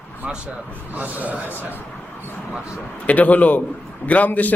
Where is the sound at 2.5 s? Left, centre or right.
Right.